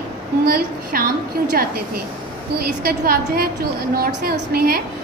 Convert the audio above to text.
मुल्क शाम क्यों जाते थे? तो इसका जवाब जो है, जो नोट्स हैं उसमें है।